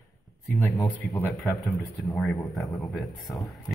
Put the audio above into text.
It seemed like most people that prepped them just didn't worry about that little bit, so.